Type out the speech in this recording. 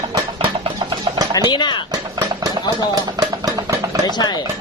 อันนี้น่ะ เอาดอ ไม่ใช่